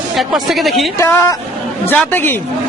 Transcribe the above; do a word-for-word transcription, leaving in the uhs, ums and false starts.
এক পাশ থেকে দেখি, এটা যাতে কি?